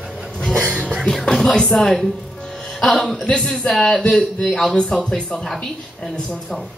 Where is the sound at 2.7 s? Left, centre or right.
Centre.